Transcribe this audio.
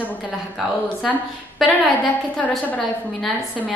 Porque las acabo de usar, pero la verdad es que esta brocha para difuminar se me